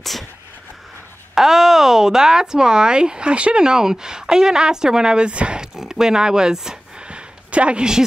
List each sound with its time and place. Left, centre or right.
1.3 s speech: centre; by 3.6 s right
3.6 s a woman's voice: centre
5.6 s speech: centre
7.0 s a sound: right